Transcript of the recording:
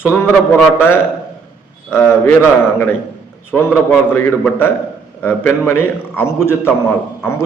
சுதந்திர போராட்ட வீராங்கனை, சுதந்திர போராட்டத்தில் ஈடுபட்ட பெண்மணி அம்புஜத்தம்மாள்.